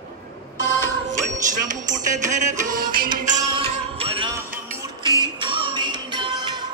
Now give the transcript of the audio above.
ವಜ್ರಮುಕುಟಧರ Govinda, Varahamurthy Govinda.